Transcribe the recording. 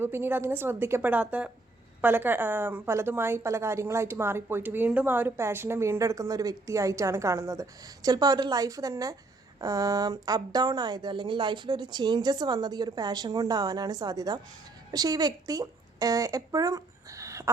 പിന്നീട് അതിനെ ശ്രദ്ധിക്കപ്പെടാത്ത പലതുമായി പല കാര്യങ്ങളായിട്ട് മാറിപ്പോയിട്ട് വീണ്ടും ആ ഒരു പാഷനെ വീണ്ടെടുക്കുന്ന ഒരു വ്യക്തിയായിട്ടാണ് കാണുന്നത്. ചിലപ്പോൾ അവരുടെ ലൈഫ് തന്നെ അപ്പ് ഡൗൺ ആയത് അല്ലെങ്കിൽ ലൈഫിലൊരു ചേഞ്ചസ് വന്നത് ഈ ഒരു പാഷൻ കൊണ്ടാവാനാണ് സാധ്യത. പക്ഷേ ഈ വ്യക്തി എപ്പോഴും.